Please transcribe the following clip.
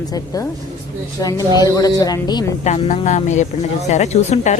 Sunset చూడండి, మీరు కూడా చూడండి. ఇంత అందంగా మీరు ఎప్పుడైనా చూసారా? చూసుంటారు.